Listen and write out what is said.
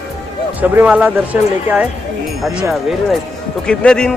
शबरीमाला दर्शन लेके आए? अच्छा, वेरी नाइस. तो कितने दिन?